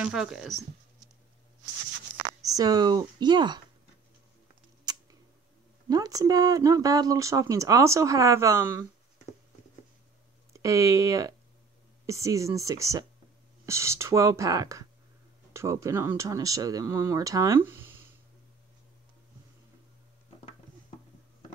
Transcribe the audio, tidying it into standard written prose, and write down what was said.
Focus. So, yeah. Not bad little Shopkins. I also have a season 6 12 pack to open. I'm trying to show them one more time.